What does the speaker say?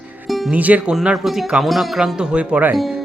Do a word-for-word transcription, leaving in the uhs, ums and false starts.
নিজের কন্যার প্রতি কামনাক্রান্ত হয়ে পড়ায়।